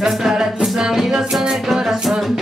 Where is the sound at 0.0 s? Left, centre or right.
Centre.